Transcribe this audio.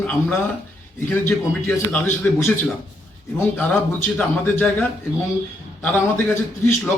আমরা এখানে যে কমিটি আছে তাদের সাথে বসেছিলাম এবং তারা বলছে এটা আমাদের জায়গা এবং তারা আমাদের কাছে 30 লক্ষ।